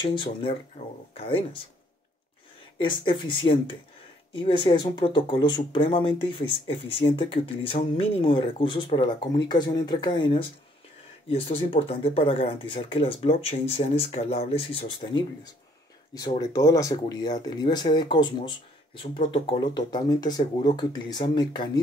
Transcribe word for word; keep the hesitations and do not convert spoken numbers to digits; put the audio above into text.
O, o cadenas. Es eficiente. I B C es un protocolo supremamente eficiente que utiliza un mínimo de recursos para la comunicación entre cadenas, y esto es importante para garantizar que las blockchains sean escalables y sostenibles. Y sobre todo la seguridad. El I B C de Cosmos es un protocolo totalmente seguro que utiliza mecanismos